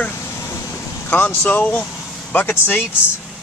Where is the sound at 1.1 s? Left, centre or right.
Left.